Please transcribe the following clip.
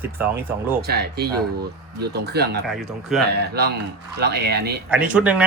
12อีก2ลูก ใช่ที่อยู่ตรงเครื่องครับ อยู่ตรงเครื่อง แต่ร่องแอร์อันนี้ อันนี้ชุดหนึ่งนะ